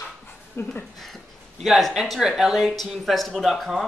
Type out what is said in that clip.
You guys enter at lateenfestival.com.